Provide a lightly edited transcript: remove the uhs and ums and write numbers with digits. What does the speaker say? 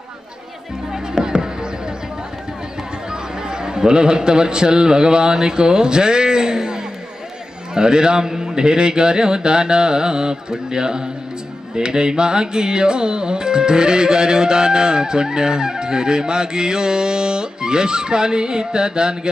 बोलो भक्त वत्सल भगवान को जय। हरे राम। धेरै गर्यौं दान पुण्य धेरै मागियो, धेरै गर्यौं दान पुण्य धेरै मागियो, यसपालि त दान।